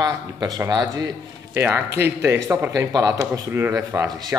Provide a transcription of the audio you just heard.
I personaggi e anche il testo, perché ha imparato a costruire le frasi.